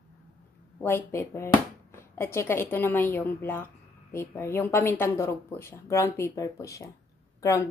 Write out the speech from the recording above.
White pepper. At saka ito naman yung black pepper. Yung pamintang durog po siya. Ground pepper po siya. Ground.